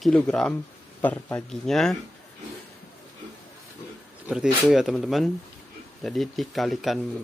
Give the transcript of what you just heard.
kg per paginya. Seperti itu ya teman-teman. Jadi dikalikan.